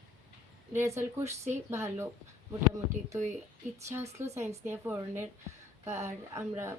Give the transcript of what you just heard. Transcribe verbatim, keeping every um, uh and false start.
Result করছি ভালো মোটামুটি। তো ইচ্ছা আসলো সায়েন্স নিয়ে পড়নের, আর আমরা।